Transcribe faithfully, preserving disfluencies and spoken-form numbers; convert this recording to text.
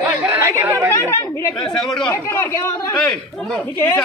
పైకి ఎక్కండి, రండి, రండి. మీరు ఎక్కండి. మీరు ఎక్కండి, వాడికి ఏమవుతుందా? మీకే?